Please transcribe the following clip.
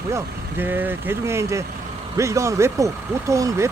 고요. 이제 개중에 이제 왜 이런 외포, 5톤.